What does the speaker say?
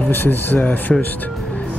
This is first.